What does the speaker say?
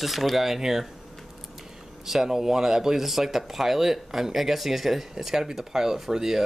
This little guy in here, Sentinel-1. I believe this is like the pilot. I'm guessing it's got to be the pilot for the.